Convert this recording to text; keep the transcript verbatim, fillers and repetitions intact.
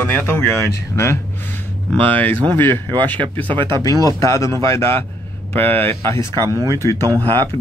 Nem é tão grande, né? Mas vamos ver, eu acho que a pista vai estar bem lotada, não vai dar pra arriscar muito e tão rápido.